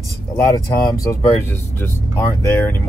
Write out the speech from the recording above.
A lot of times those birds just aren't there anymore.